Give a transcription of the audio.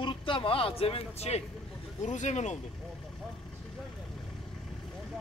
Kuruttu ama ha zemin şey kuru zemin oldu.